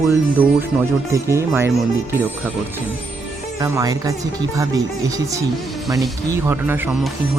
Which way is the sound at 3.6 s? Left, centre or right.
Centre.